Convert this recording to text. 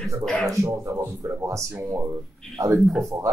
On a la chance d'avoir une collaboration avec Profora.